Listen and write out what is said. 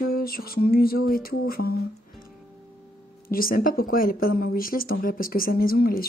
Sur son museau et tout, enfin... Je sais même pas pourquoi elle est pas dans ma wishlist en vrai, parce que sa maison elle est